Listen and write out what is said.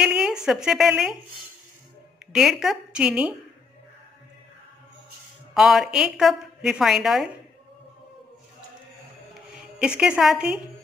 के लिए सबसे पहले 1.5 कप चीनी और 1 cup refined oil, इसके साथ ही।